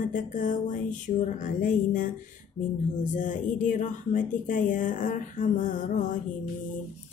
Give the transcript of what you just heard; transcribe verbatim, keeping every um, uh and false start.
Wanshur alaina min khazaini rahmatika ya arhamar rahimin.